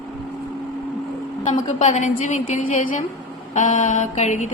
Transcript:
നമുക്ക് 15 മിനിറ്റിന് ശേഷം കഴുകിയിട്ട്.